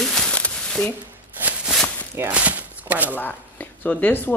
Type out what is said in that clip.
See? Yeah, it's quite a lot. So this